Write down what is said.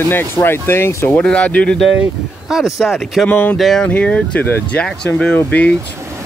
The next right thing. So what did I do today? I decided to come on down here to the Jacksonville Beach.